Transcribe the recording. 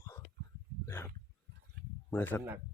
นะครับ เมื่อสัก น้ำหนัก